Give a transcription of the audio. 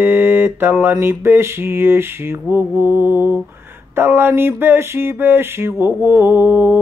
Talani beshi eshi wowo. Talani beshi beshi wowo.